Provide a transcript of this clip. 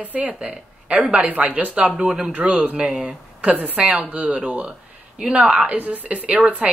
Said that. Everybody's like, just stop doing them drugs, man, because it sound good, or, you know, it's irritating.